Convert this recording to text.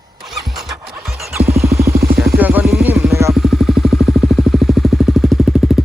เสียงเครื่องก็นิ่มๆนะครับ